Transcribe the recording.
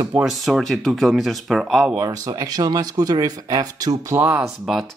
Supports 32 kilometers per hour. So actually my scooter is F2 plus, but